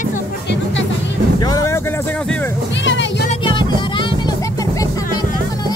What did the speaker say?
Porque nunca he salido. Yo lo veo que le hacen así, ve. Mírame, yo les de abanderar, me lo sé perfectamente. Solo.